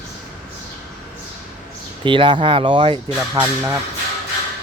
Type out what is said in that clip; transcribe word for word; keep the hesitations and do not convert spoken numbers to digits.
ทีละห้าร้อยทีละพันนะครับ